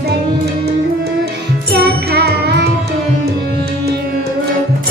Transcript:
बंधु सखा तुम्ही हो।